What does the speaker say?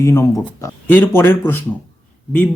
নম্বরটা। এর পরের প্রশ্ন,